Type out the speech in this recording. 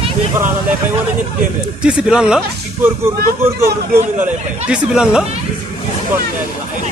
1000 francs la lay fay wala 300. Tissu bi lan la? Ci góorgóorlu ba góorgóorlu 2000 la lay fay. Tissu bi lan la? Tissu bi tissu conteneur la ay.